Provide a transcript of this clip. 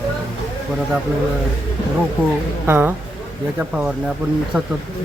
परत आपलं रोको याच्या फवारण्या आपण सतत.